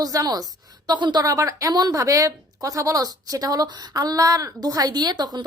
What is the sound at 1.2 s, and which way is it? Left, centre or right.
A woman's voice, right.